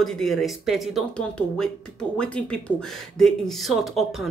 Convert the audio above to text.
Dey respect, e don turn to wetin people dey insult up and.